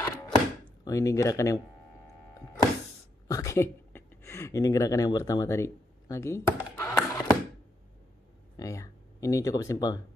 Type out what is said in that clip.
Oh, ini gerakan yang oke. Ini gerakan yang pertama tadi. Lagi. Nah, ya. Ini cukup simpel.